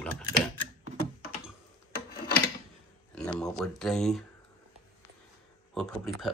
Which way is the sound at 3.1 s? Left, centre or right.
Centre.